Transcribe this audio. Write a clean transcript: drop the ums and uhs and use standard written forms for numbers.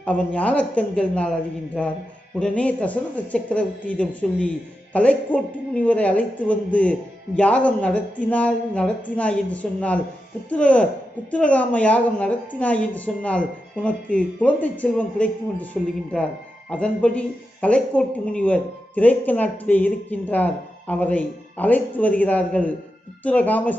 அவர் ஞானக்கண்களினால் அறிகின்றார். உடனே தசரத சக்கரவர்த்தியிடம் சொல்லி கலைக்கோட்டு முனிவரை அழைத்து வந்து யாகம் நடத்தினாய் என்று சொன்னால், புத்திரகாம யாகம் நடத்தினாய் என்று சொன்னால் உனக்கு குழந்தை செல்வம் கிடைக்கும் என்று சொல்லுகின்றார். அதன்படி கலைக்கோட்டு முனிவர் கிரேக்க நாட்டிலே இருக்கின்றார். அவரை அழைத்து வருகிறார்கள். புத்திரகாம.